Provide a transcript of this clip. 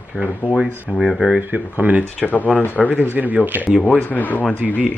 Care of the boys, and we have various people coming in to check up on them, so everything's gonna be okay. Your boy's gonna go on TV.